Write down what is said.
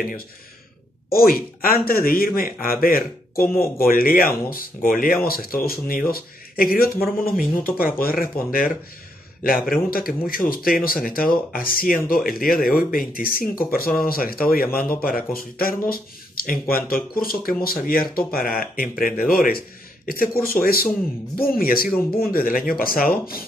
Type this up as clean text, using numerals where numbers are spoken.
Hoy, antes de irme a ver cómo goleamos a Estados Unidos, he querido tomarme unos minutos para poder responder la pregunta que muchos de ustedes nos han estado haciendo el día de hoy. 25 personas nos han estado llamando para consultarnos en cuanto al curso que hemos abierto para emprendedores. Este curso es un boom y ha sido un boom desde el año pasado.